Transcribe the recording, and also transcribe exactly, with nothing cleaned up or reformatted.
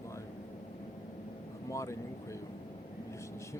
Знаю. Хмари нюхаю. Більш нічим.